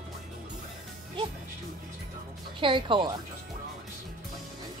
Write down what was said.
Yeah. Cherry cola.